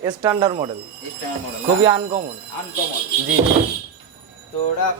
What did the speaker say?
Standard model. Standard model. খুবই uncommon. Uncommon. জি। তো ওটা।